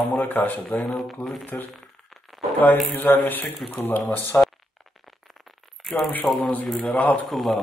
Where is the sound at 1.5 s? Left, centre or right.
Left.